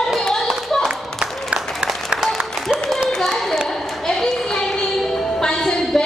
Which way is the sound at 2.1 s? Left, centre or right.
Centre.